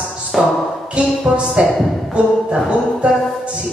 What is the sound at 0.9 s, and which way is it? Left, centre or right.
Speech, right.